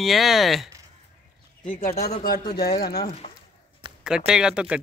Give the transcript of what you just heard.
है। ठीक, कटा तो कट तो जाएगा ना। कटेगा तो।